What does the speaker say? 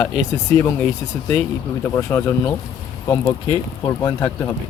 SSC এবং এইচএসসিতে ইপিবিতে পড়াশোনার জন্য কমপক্ষে 4 পয়েন্ট থাকতে হবে।